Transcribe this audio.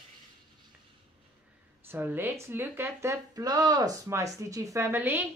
So let's look at the floss, my Stitchy family.